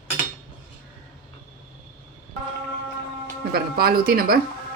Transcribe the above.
பாருங்கள், பால் ஊற்றி நம்ம